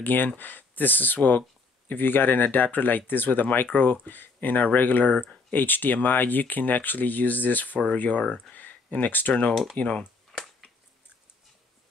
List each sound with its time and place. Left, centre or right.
0.0 s speech: left
8.2 s speech: centre
8.5 s a sound: left
9.5 s speech: centre
9.8 s speech: left
10.3 s finger snapping: centre